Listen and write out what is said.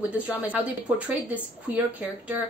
With this drama is how they portrayed this queer character.